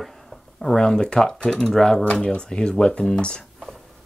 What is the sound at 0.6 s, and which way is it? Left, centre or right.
Speech, centre.